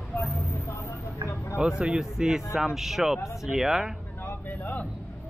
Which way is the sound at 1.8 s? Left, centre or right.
Centre.